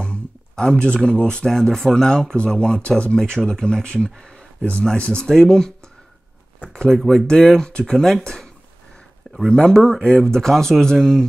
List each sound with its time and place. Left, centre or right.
0.0 s speech: centre
1.5 s speech: centre
6.7 s speech: centre
7.0 s speech: centre
9.5 s speech: centre